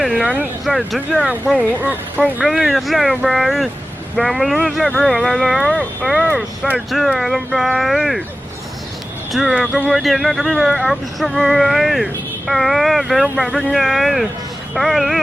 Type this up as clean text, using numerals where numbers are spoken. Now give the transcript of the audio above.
นั้นใส่ทุกอย่างผงกะหรี่ก็ใส่ลงไป บางไม่รู้ใส่ผงอะไรแล้ว เออใส่เชื่อลงไป เชื่อกระบวยเดียวน่าจะไม่ไปเอากระบวย เออใส่ลงไปเป็นไง เออ